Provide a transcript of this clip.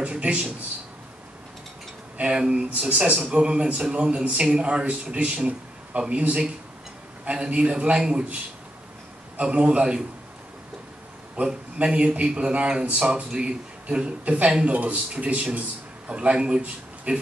Traditions. Successive governments in London seen Irish tradition of music and indeed of language of no value. But many people in Ireland sought to defend those traditions of language,